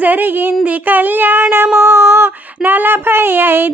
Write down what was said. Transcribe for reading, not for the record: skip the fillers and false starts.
జరిగింది కళ్యాణము. 45.